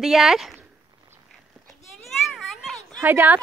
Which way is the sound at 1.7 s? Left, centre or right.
Centre.